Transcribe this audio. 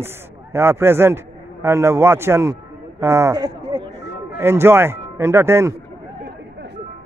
Are present and watch and enjoy, entertain.